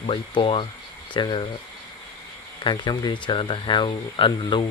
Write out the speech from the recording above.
3ពណ៌អញ្ចឹងខាងខ្ញុំគេច្រើនតែហៅឥន្ទធនូ។